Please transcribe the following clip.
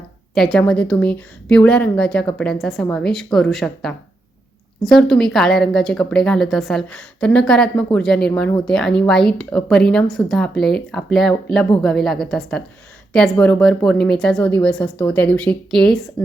त्याच्यामध्ये तुम्ही पिवळ्या रंगाच्या कपड्यांचा समावेश करू शकता. जर तुम्ही काळ्या रंगाचे कपडे घालत असाल तर नकारात्मक ऊर्जा निर्माण होते आणि वाईट परिणामसुद्धा आपल्याला भोगावे लागत असतात. त्याचबरोबर पौर्णिमेचा जो दिवस असतो त्या दिवशी केस